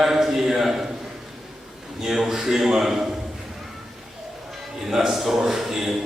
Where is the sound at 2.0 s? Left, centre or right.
Centre.